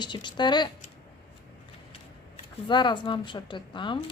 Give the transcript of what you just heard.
34. Zaraz Wam przeczytam.